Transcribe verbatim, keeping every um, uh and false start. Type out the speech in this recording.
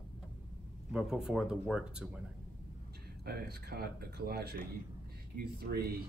But put forward the work to winning. I asked Kalijah, you, you three.